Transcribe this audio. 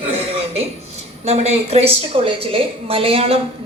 വേണ്ടി നമ്മുടെ ക്രൈസ്റ്റ് കോളേജിലെ മലയാളം.